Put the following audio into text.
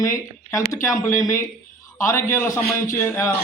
Health క్యాంపులేమి, ఆరోగ్యాలకు సంబంధించి.